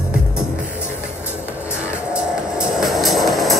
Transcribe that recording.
(no speech)